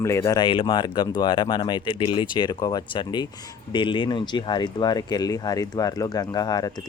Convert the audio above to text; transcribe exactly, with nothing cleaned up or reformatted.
లేదా రైలు మార్గం ద్వారా మనమైతే ఢిల్లీ చేరుకోవచ్చండి. ఢిల్లీ నుంచి హరిద్వార్కి వెళ్ళి హరిద్వార్లో గంగా హారతి.